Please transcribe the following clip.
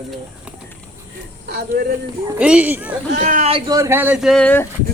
এই গোর খাইলেছে।